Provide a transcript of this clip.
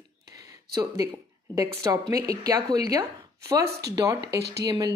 सो देखो डेस्कटॉप में एक क्या खुल गया, first.html।